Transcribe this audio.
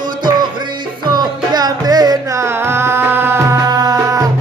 Το χρυσό για μένα.